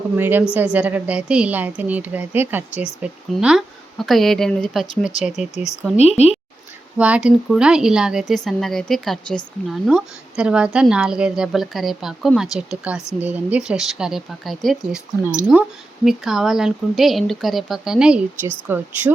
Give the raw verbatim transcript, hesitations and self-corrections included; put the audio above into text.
ఒక medium size ఎర్రగడ్డ అయితే ఇలా అయితే నీట్గా అయితే కట్ చేసి పెట్టుకున్నా. ఒక ఏడెనిమిది పచ్చిమిర్చి అయితే తీసుకొని వాటిని కూడా ఇలాగైతే సన్నగా అయితే కట్ చేసుకున్నాను. తర్వాత నాలుగైదు రెబ్బల కరివేపాకు మా చెట్టు కాసిండేదండి, ఫ్రెష్ కరివేపాకు అయితే తీసుకున్నాను. మీకు కావాలనుకుంటే ఎండు కరివేపాకు అయినా యూజ్ చేసుకోవచ్చు.